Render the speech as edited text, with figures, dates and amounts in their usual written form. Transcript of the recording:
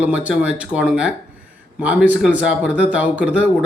மச்சம் வச்சுக்கோணுங்க. மாமிசங்கள் சாப்பிட்றத தவிர்க்கிறது.